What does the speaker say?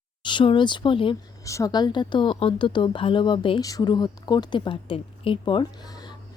সরোজ বলে, সকালটা তো অন্তত ভালোভাবে শুরু করতে পারতেন। এরপর।